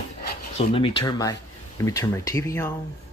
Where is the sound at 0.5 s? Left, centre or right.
Left.